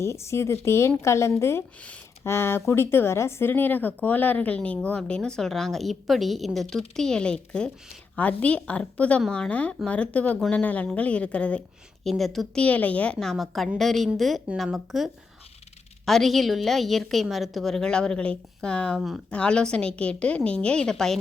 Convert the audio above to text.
சிறிது தேன் கலந்து குடித்து வர சிறுநீரக கோளாறுகள் நீங்கும் அப்படின்னு சொல்கிறாங்க. இப்படி இந்த துத்தி இலைக்கு அதி அற்புதமான மருத்துவ குணநலன்கள் இருக்கிறது. இந்த துத்தி இலையை நாம் கண்டறிந்து நமக்கு அருகிலுள்ள இயற்கை மருத்துவர்கள் அவர்களை ஆலோசனை கேட்டு நீங்கள் இதை பயன்.